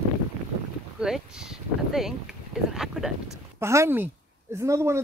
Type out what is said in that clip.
Which I think is an aqueduct. Behind me is another one of